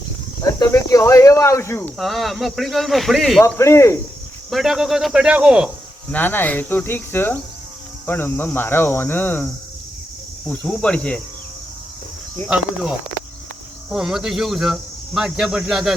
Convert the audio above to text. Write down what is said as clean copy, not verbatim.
અને તમે કહો એ વાવશું. હા, મગફળી કહો તો મગફળી. મગફળી. બટાકો કહો તો બટાકો. ના ના, એ તો ઠીક છે, પણ મારા ઓને પૂછવું પડશે. આમ જો, આમાં તો શું છે, બાજ્યા બદલાતા.